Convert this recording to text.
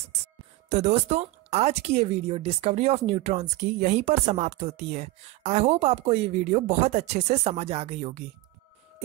तो दोस्तों, आज की ये video discovery of neutrons की यहीं पर समाप्त होती है। I hope आपको ये वीडियो बहुत अच्छे से समझ आ गई होगी।